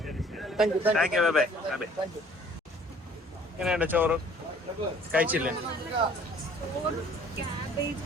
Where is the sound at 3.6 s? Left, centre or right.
Centre.